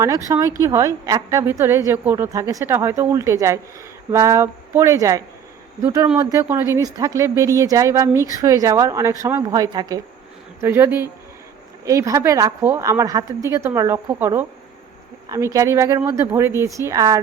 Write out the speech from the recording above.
অনেক সময় কি হয়, একটা ভিতরে যে কৌটো থাকে সেটা হয়তো উল্টে যায় বা পড়ে যায়, দুটোর মধ্যে কোনো জিনিস থাকলে বেরিয়ে যায় বা মিক্স হয়ে যাওয়ার অনেক সময় ভয় থাকে। তো যদি এইভাবে রাখো, আমার হাতের দিকে তোমরা লক্ষ্য করো, আমি ক্যারি ব্যাগের মধ্যে ভরে দিয়েছি। আর